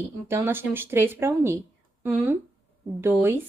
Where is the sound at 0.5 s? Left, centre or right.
Centre.